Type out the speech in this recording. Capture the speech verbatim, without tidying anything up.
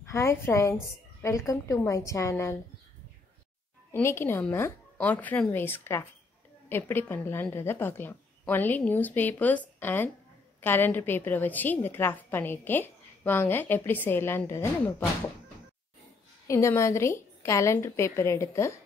Hi friends, welcome to my channel. இன்றைக்கி நாம் art from waste craft எப்படி பண்ணலான்றதை பார்க்கலாம். Only news papers and calendar பேப்பரை வச்சு இந்த கிராஃப்ட் பண்ணியிருக்கேன். வாங்க எப்படி செய்யலான்றதை நம்ம பார்ப்போம். இந்த மாதிரி கேலண்டர் பேப்பர் எடுத்து